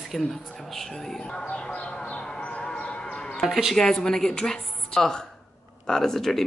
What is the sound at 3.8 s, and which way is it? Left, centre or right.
A woman's voice, centre.